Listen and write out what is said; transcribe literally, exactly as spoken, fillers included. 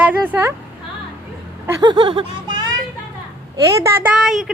जसं. ए दादा, इकडे.